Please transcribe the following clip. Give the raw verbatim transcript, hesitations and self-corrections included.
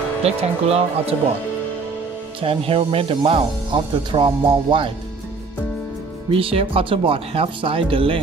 Rectangular otterboard can help make the mouth of the trawl more wide. V-shaped otterboard have size the length.